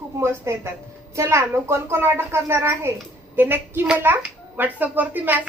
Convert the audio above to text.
खूप मस्त येतात. चला मग, कोण कोण ऑर्डर करणार आहे ते नक्की मला व्हॉट्सअपवरती मेसेज.